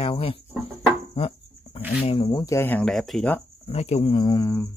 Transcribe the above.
Ha. Đó. Anh em mà muốn chơi hàng đẹp thì đó, nói chung.